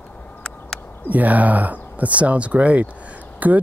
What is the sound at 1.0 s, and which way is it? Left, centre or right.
Speech, right.